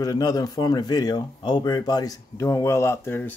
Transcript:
With another informative video. I hope everybody's doing well out there.